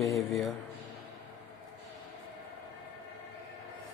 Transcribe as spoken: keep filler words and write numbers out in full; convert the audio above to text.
Behavior.